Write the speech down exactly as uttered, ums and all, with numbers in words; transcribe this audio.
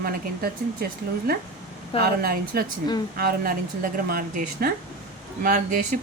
మనకి ఎంత వచ్చింది చెస్ట్ లూజ్లో? ఆరున్నర ఇంచులు వచ్చింది. ఆరున్నర ఇంచుల దగ్గర మార్క్ చేసిన. మార్క్ చేసి.